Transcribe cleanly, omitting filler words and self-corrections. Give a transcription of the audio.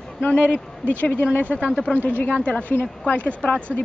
Non eri, dicevi di non essere tanto pronto in gigante, alla fine qualche sprazzo di